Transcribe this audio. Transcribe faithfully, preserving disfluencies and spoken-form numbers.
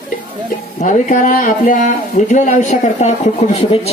भाविकाला आपल्या उज्ज्वल आयुष्याकरता खूप खूप शुभेच्छा.